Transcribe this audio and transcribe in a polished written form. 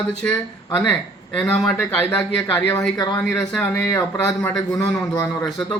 છે અને એના માટે કાયદાકીય કાર્યવાહી કરવાની રહેશે અને એ અપરાધ માટે ગુનો નોંધવાનો રહેશે. તો.